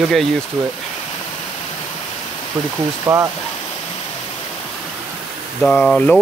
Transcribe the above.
You'll get used to it. Pretty cool spot. The low